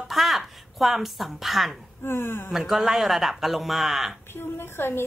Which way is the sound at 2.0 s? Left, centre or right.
Left.